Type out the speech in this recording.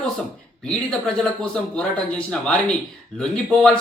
కోసం, పీడిత ప్రజల కోసం పోరాటం చేసిన వారిని లొంగిపోవాల్సి.